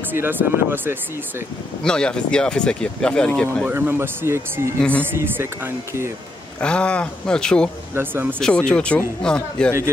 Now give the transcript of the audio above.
See, that's why I never say CSEC. No, you have to say Cape. You have to add the Cape. But remember, CXC is CSEC and Cape. Ah, well, true. That's why I'm saying true. Yeah.